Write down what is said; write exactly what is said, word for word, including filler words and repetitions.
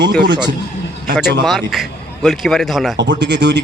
গোল করেছেন শটে মার্ক, গোলকিপারে ধনা। অপরদিকে তৈরি।